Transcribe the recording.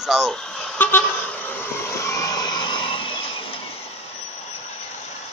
Fijado.